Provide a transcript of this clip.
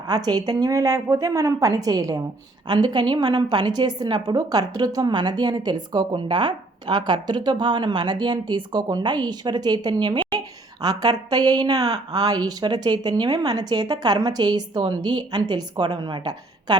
ఆ చైతన్యమే లేకపోతే మనం పని చేయలేము. అందుకని మనం పని చేస్తున్నప్పుడు కర్తృత్వం మనది అని తెలుసుకోకుండా, ఆ కర్తృత్వ భావన మనది అని తీసుకోకుండా, ఈశ్వర చైతన్యమే, అకర్త అయిన ఆ ఈశ్వర చైతన్యమే మన చేత కర్మ చేయిస్తోంది అని తెలుసుకోవడం అనమాట.